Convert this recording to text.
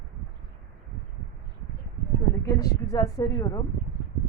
Şöyle geliş güzel seriyorum.